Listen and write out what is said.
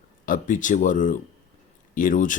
అప్పిచ్చేవారు ఈరోజు.